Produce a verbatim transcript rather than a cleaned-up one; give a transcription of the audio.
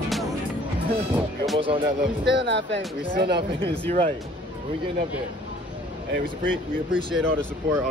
We almost on that level. We still not famous. We still not famous. You're right. We getting up there. Hey, we, we appreciate all the support.